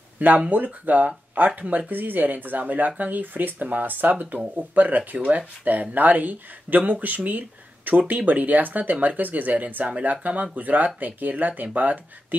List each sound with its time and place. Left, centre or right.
0.5 s speech: right